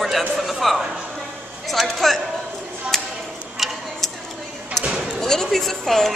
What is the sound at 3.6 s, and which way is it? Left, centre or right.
Stir, centre.